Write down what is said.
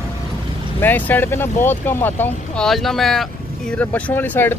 मैं इस साइड पे ना बहुत कम आता हूँ, आज ना मैं इधर बसों वाली साइड।